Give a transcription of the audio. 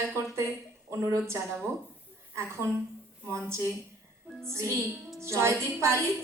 করতে অনুরোধ জানাবো। এখন মঞ্চে শ্রী জয়দীপ পালিত।